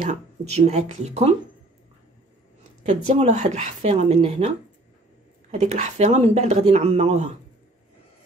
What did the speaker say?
تجمعات ليكم، كديروا لها واحد الحفيره من هنا، هذيك الحفيره من بعد غادي نعمروها.